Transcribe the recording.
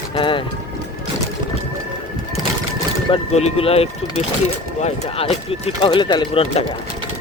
হ্যাঁ, বাট গলিগুলো একটু বেশি আর একটু চিপা হলে তাহলে পুরান ঢাকা।